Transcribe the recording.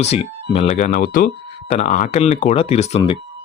చూసి మెల్లగా నవ్వుతూ తన ఆకలిని కూడా తీరుస్తుంది.